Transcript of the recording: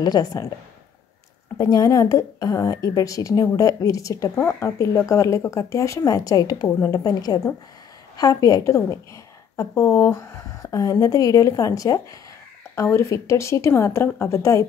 രസമുണ്ട്. അപ്പം ഞാനത് ഈ ബെഡ്ഷീറ്റിന്റെ കൂടെ വിരിച്ചിട്ടപ്പോൾ ആ പില്ലോ കവറിലേക്കൊക്കെ അത്യാവശ്യം മാച്ചായിട്ട് പോകുന്നുണ്ട്. അപ്പോൾ എനിക്കതും ഹാപ്പി ആയിട്ട് തോന്നി. അപ്പോൾ ഇന്നത്തെ വീഡിയോയിൽ കാണിച്ച ആ ഒരു ഫിറ്റഡ് ഷീറ്റ് മാത്രം അബദ്ധമായി.